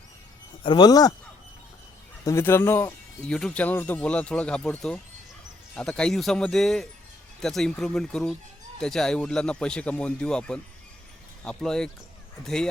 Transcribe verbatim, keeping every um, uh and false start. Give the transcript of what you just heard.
अरे बोल ना. तर मित्रांनो, यूट्यूब चॅनलवर तो बोला थोडा घाबरतो. आता काही दिवसामध्ये त्याचं इम्प्रूव्हमेंट करू, त्याच्या आईवडिलांना पैसे कमवून देऊ आपण. आपलं एक ध्येय.